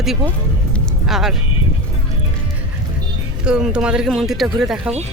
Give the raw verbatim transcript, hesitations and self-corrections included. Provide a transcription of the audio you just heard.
দিব, আর তো তোমাদেরকে মন্দিরটা ঘুরে দেখাবো।